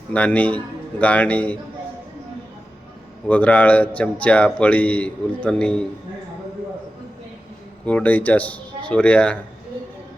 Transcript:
नाणी, गाळणी, वगराळ, चमचा, पळी, उलथणी, कुरडईच्या सोऱ्या.